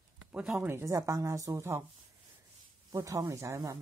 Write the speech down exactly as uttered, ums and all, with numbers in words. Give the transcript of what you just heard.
不通你就是要帮他疏通，不通你才会慢慢。